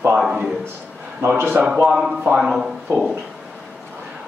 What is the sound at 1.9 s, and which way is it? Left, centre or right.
Speech, centre.